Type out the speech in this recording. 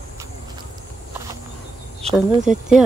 Sớm tôi thế.